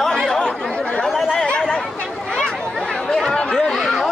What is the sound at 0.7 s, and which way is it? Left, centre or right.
Chatter, left.